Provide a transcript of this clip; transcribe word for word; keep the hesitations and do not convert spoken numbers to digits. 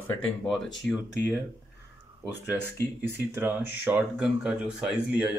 Fitting बहुत अच्छी होती है उस ड्रेस की। इसी तरह शॉटगन का जो साइज़ लिया।